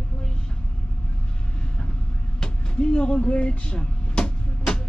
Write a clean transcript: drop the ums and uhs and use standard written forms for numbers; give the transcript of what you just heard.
Numéro Gwech.